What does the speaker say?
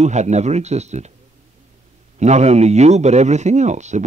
Had never existed. Not only you, but everything else. It